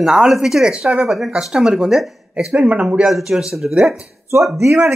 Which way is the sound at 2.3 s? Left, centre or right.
Centre.